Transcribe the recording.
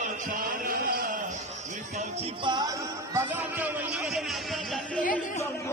पार, वैभवची पार. बघा आमच्या वहिनी कशा नाचतात.